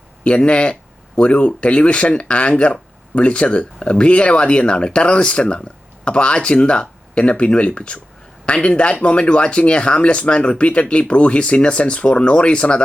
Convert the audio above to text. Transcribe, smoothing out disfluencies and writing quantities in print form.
എന്നെ ഒരു television anchor വിളിച്ചത് ഭീകരവാദി എന്നാണ്, ടെററിസ്റ്റ് എന്നാണ്. അപ്പോൾ ആ ചിന്ത എന്നെ പിൻവലിപ്പിച്ചു. And in that moment, watching a harmless man repeatedly prove his innocence for no reason other.